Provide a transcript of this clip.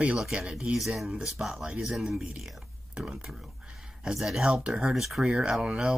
You look at it, he's in the spotlight. He's in the media through and through. Has that helped or hurt his career? I don't know.